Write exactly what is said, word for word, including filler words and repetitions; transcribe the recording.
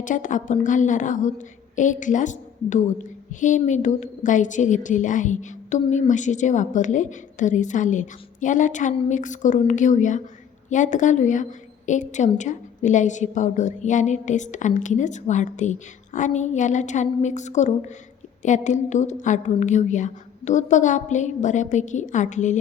याच्यात आपण घालणार आहोत एक ग्लास दूध. हे मी दूध गाईचे घेतलेले आहे, तुम्ही म्हशीचे वापरले तरी चालेल. याला छान मिक्स करून घेऊया. यात घालूया एक चमचा विलायची पावडर, याने टेस्ट आणखीनच वाढते. आणि याला छान मिक्स करून यातील दूध आटवून घेऊया. दूध बघा आपले बऱ्यापैकी आटलेले.